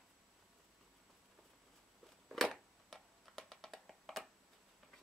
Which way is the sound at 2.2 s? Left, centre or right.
Centre.